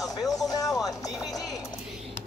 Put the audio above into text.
Available now on DVD.